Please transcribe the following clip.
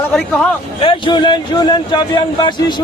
এই শুনেন শুনেন চাবিয়ানবাসী।